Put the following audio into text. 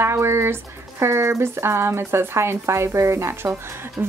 Flowers, herbs. It says high in fiber, natural